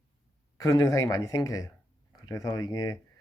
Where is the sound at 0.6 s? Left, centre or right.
Left.